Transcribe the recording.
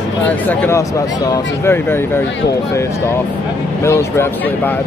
Right, second half's about to start. It's a very, very, very poor first half. Middlesbrough absolutely battered.